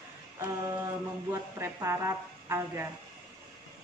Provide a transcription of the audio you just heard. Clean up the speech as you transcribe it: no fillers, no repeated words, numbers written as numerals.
membuat preparat alga.